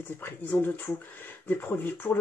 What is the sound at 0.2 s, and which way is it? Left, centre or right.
Speech, left.